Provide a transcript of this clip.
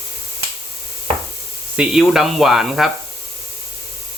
ซีอิ๊วดำหวานครับ